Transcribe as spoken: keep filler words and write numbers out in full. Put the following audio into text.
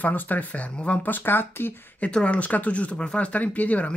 Farlo stare fermo, va un po' a scatti e trovare lo scatto giusto per farlo stare in piedi è veramente.